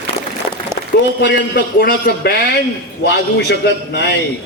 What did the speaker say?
तोपर्यंत कोणाचं बँड वाजवू शकत नाही.